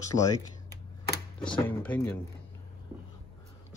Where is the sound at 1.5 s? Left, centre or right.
Centre.